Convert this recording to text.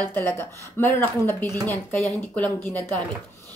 Talaga. Mayroon akong nabili niyan, kaya hindi ko lang ginagamit.